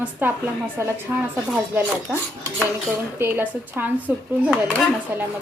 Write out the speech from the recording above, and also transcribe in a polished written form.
मस्त आपला मसाला छान असा भाजलेला आहे आता, जेणेकरून तेल असं छान सुटून झालेलं आहे मसाल्यामध्ये.